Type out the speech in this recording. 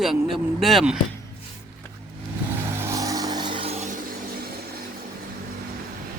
รื่องเดิมๆ